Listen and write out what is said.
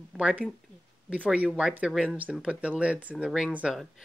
Before you wipe the rims and put the lids and the rings on.